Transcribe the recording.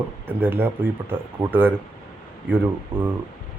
എന്റെ എല്ലാ പ്രിയപ്പെട്ട കൂട്ടുകാരും ഈ ഒരു.